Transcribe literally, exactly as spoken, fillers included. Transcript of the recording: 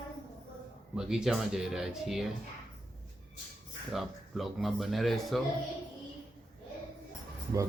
બગીચામાં જઈ રહ્યા છીએ, તો આપ બ્લોગમાં બને રહેશો.